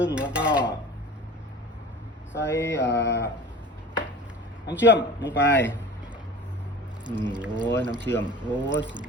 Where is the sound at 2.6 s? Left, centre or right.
Left.